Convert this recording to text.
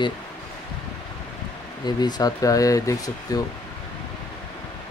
ये भी साथ पे आया है, देख सकते हो।